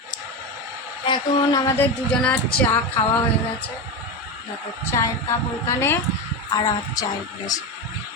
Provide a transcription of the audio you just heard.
এখন আমাদের দুজনার চা খাওয়া হয়ে গেছে। দেখো চায়ের কাপ ওইখানে আর আমার চায়ের গ্লাস।